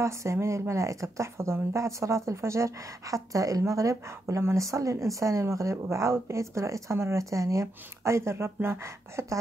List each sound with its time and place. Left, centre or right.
0.0 s speech: right